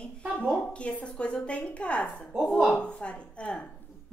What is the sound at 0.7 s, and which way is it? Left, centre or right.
A woman's voice, centre.